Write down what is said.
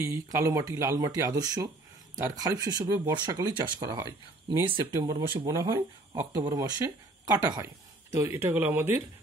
কালো মাটি, লাল মাটি আদর্শ। আর খারিফ শস্যরূপে বর্ষাকালেই চাষ করা হয়। মে সেপ্টেম্বর মাসে বোনা হয়, অক্টোবর মাসে কাটা হয়। তো এটা হলো আমাদের।